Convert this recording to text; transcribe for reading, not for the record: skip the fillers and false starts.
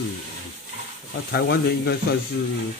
啊，台湾的应该算是。